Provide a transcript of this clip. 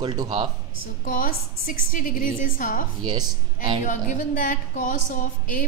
Equal to half. So cos 60 degrees is half. Yes. And you are given that cos of A.